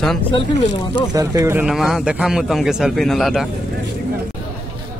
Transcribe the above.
Selfie ଗୋଟେ ନେମା ତ। ସେଲଫି ଗୋଟେ ନେମା, ଦେଖାମୁ ତମକେ ସେଲଫି ନେଲାଟା।